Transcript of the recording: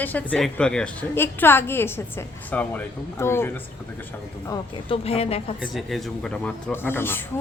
এসেছে। এটা একটু আগে আসছে। একটু আগে এসেছে। আসসালামু আলাইকুম, আমি জুয়েলার্স আপনাদেরকে স্বাগতম। ওকে, তো ভাইয়া দেখাচ্ছে। এই যে এই ঝুমকাটা মাত্র 8 আনা।